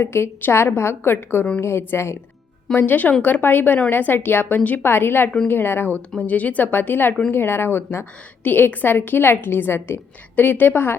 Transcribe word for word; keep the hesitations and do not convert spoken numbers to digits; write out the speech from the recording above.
चार भाग कट करून घ्यायचे आहेत. म्हणजे शंकरपाळी बनवण्यासाठी आपण जी पारी लाटून घेणार आहोत, म्हणजे जी चपाती लाटून घेणार आहोत ना, ती एकसारखी लाटली जाते. तर इथे पहा.